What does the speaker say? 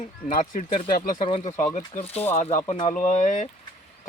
नाथसीडतर्फे आपलं सर्वांचं स्वागत करतो. आज आपण आलो आहे.